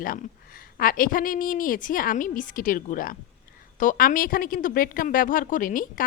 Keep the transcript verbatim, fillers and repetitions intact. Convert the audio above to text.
আর এখানে নিয়ে নিয়েছি আমি বিস্কিটের গুঁড়া। তো আমি এখানে কিন্তু ব্রেড ক্রাম ব্যবহার করিনি।